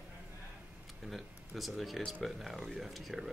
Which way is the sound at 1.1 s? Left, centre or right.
Centre.